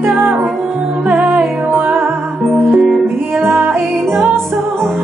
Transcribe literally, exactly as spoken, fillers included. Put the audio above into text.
た運命は未来の。